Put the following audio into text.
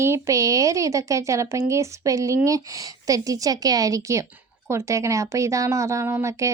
ഈ പേര് ഇതൊക്കെ ചിലപ്പോൾ സ്പെല്ലിങ് തെറ്റിച്ചൊക്കെ ആയിരിക്കും കൊടുത്തേക്കണേ. അപ്പോൾ ഇതാണോ അതാണോ എന്നൊക്കെ.